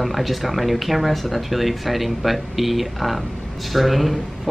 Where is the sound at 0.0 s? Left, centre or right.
Centre.